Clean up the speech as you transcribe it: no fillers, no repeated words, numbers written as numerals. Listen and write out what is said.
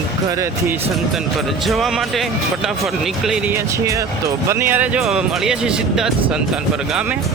ઘરેથી સંતનપર જવા માટે ફટાફટ નીકળી રહ્યા છીએ, તો બન્યા રહેજો. હવે મળીએ છીએ સીધા જ સંતનપર ગામે.